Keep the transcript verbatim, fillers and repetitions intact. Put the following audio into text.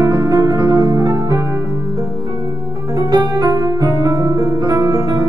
(no speech)